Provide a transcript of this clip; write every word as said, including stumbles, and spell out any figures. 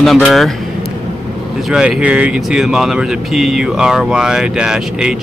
Number is right here. You can see the model number is a P U R Y H.